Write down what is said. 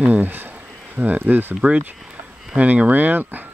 Yes, so there's the bridge, panning around.